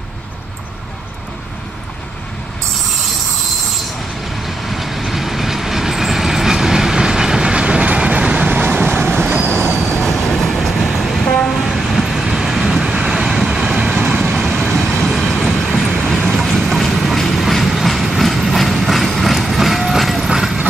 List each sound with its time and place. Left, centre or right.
4.6 s train: centre; by 8.2 s right
8.2 s vehicle: right
9.5 s train: centre
11.2 s train: left
11.7 s vehicle: centre
14.4 s vehicle: centre
15.4 s train: centre
20.2 s vehicle: centre